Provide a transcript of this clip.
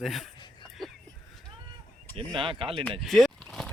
என்ன கால் என்னாச்சு?